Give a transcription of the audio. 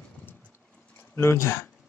Люди.